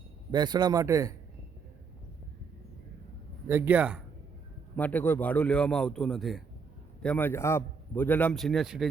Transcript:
બેસણા માટે જગ્યા માટે કોઈ ભાડું લેવામાં આવતું નથી. તેમજ આ ભોજલધામ સિનિયર સિટીઝન.